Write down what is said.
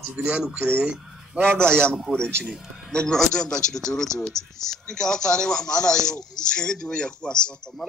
Dibilyaal uu kareeyey, magaalada dhan ayaama ku wareejinay. Najmu Cudoon baa jira dowladda wata. Ninka horta anay wax macnaha ayuu kaga duwan yahay kuwaas horta male.